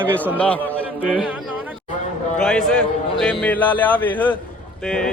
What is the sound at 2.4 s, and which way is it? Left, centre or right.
A man's voice, centre.